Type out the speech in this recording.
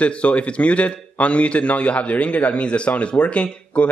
So if it's muted, unmuted, now you have the ringer, that means the sound is working. Go